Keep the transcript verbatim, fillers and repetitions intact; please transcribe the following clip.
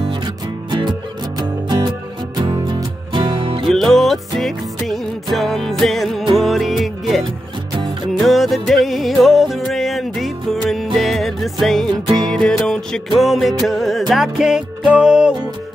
You load sixteen tons and what do you get? Another day older and deeper in debt. Saint Peter, don't you call me, 'cause I can't go.